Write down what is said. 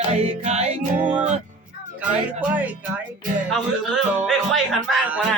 ขายงัว ขายควาย ขายแบ้ เอา เอ้ย ควายหันมาก่อนนะ